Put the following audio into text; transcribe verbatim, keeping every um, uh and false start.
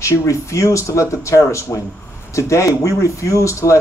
She refused to let the terrorists win. Today, we refuse to let